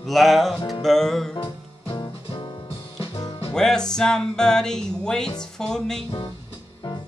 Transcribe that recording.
Blackbird, where somebody waits for me.